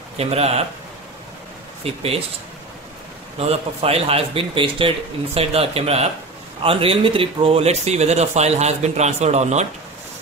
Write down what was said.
Camera app. See, paste. Now the file has been pasted inside the camera app. On Realme 3 Pro, let's see whether the file has been transferred or not.